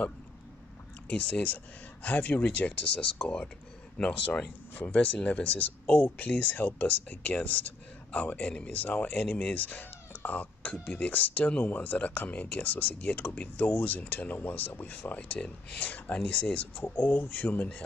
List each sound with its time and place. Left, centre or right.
1.0 s speech: centre